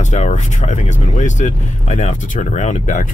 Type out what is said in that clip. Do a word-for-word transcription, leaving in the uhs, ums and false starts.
Last hour of driving has been wasted. I now have to turn around and backtrack.